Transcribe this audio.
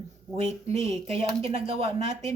Weekly. Kaya ang ginagawa natin,